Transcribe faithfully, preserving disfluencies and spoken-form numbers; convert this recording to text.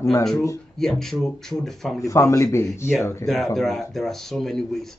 Marriage. Through yeah, through through the family. Family base. Okay, Yeah, there are there are there are so many ways.